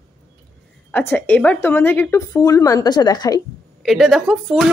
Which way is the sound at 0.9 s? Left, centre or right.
Centre.